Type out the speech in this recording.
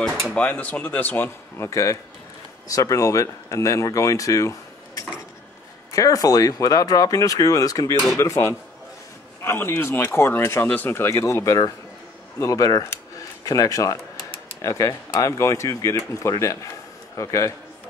Going to combine this one to this one, okay, separate a little bit, and then we're going to carefully, without dropping the screw, and this can be a little bit of fun, I'm going to use my 1/4 inch on this one because I get a little better connection on it. Okay, I'm going to get it and put it in. Okay.